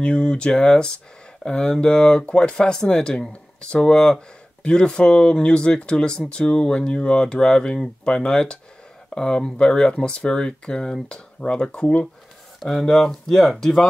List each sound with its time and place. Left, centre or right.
0.0 s speech: centre
12.5 s a sound: centre
12.9 s speech: centre